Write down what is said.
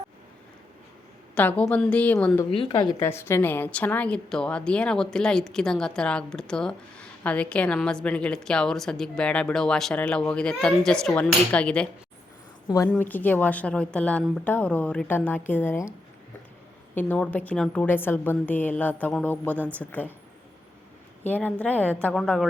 ತಗೊಬಂದು ಒಂದು ವೀಕ್ ಆಗಿತ್ತು ಅಷ್ಟೇ, ಚೆನ್ನಾಗಿತ್ತು. ಅದೇನೋ ಗೊತ್ತಿಲ್ಲ, ಇದ್ಕಿದ್ದಂಗೆ ಆ ಥರ ಆಗ್ಬಿಡ್ತು. ಅದಕ್ಕೆ ನಮ್ಮ ಹಸ್ಬೆಂಡ್ಗೆ ಹೇಳಿದ್ಕೆ ಅವರು ಸದ್ಯಕ್ಕೆ ಬೇಡ ಬಿಡು, ವಾಷರೆಲ್ಲ ಹೋಗಿದೆ, ತಂದು ಜಸ್ಟ್ 1 ವೀಕ್ ಆಗಿದೆ, 1 ವೀಕಿಗೆ ವಾಷರ್ ಹೋಯ್ತಲ್ಲ ಅಂದ್ಬಿಟ್ಟು ಅವರು ರಿಟರ್ನ್ ಹಾಕಿದ್ದಾರೆ. ಇನ್ನು ನೋಡ್ಬೇಕು, ಇನ್ನೊಂದು 2 ಡೇಸಲ್ಲಿ ಬಂದು ಎಲ್ಲ ತೊಗೊಂಡು ಹೋಗ್ಬೋದು ಅನಿಸುತ್ತೆ. ಏನಂದರೆ ತಗೊಂಡಾಗ.